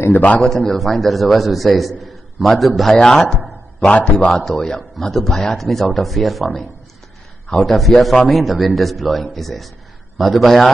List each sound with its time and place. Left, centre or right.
0.1 s a man's voice: left
0.4 s a man's voice: centre
4.5 s a man's voice: centre